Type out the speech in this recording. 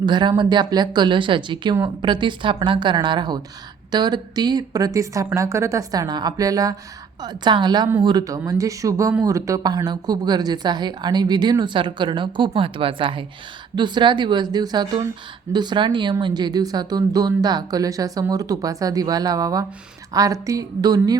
घरामध्ये आपल्या कलशाची किंवा प्रतिस्थापना करणार आहोत, तर ती प्रतिस्थापना करत असताना आपल्याला चांगला मुहूर्त म्हणजे शुभ मुहूर्त पाहणं खूप गरजेचं आहे आणि विधीनुसार करणं खूप महत्त्वाचं आहे. दुसरा दिवस दिवसातून दुसरा नियम म्हणजे दिवसातून दोनदा कलशासमोर तुपाचा दिवा लावावा. आरती दोन्ही.